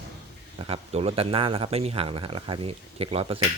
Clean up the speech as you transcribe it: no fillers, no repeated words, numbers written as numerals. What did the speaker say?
นะครับตัวรถด้านหน้านะครับไม่มีห่างนะฮะราคานี้เช็ค100%